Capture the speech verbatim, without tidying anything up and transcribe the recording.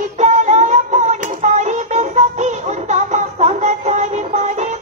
ବିଦ୍ୟାଳୟ ପୁଣି ପରିବେଶ କି ଉତ୍ତମ, ସଙ୍ଗାତରେ।